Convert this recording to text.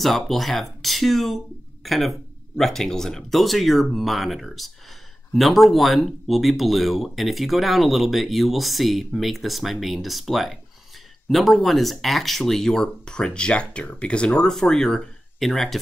Up will have two kind of rectangles in them. Those are your monitors. Number one will be blue, and if you go down a little bit, you will see make this my main display. Number one is actually your projector, because in order for your interactive